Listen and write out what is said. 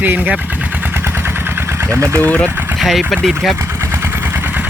รีนครับ เดี๋ยวมาดูรถไทยประดิษฐ์ครับ